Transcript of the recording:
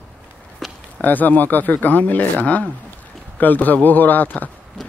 ऐसा मौका फिर कहाँ मिलेगा। हाँ, कल तो सब वो हो रहा था।